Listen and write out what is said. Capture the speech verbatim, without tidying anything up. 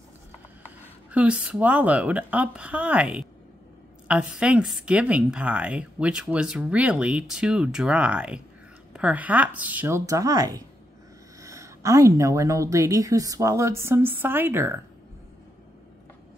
Who swallowed a pie, a Thanksgiving pie, which was really too dry. Perhaps she'll die. I know an old lady who swallowed some cider.